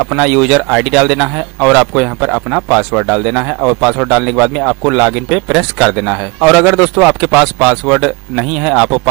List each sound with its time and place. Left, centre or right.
0.0 s speech: centre